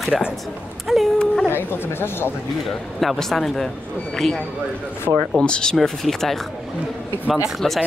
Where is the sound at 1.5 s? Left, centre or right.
Left.